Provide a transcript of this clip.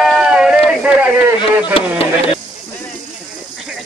অনেক দূর আগে গিয়েছেন।